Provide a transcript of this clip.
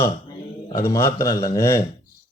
அது மாத்திரம் இல்லைங்க.